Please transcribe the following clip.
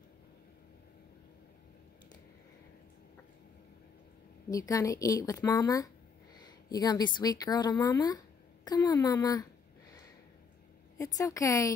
You gonna eat with Mama? You gonna be sweet girl to Mama? Come on, Mama. It's okay.